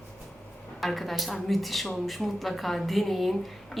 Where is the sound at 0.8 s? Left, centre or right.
Centre.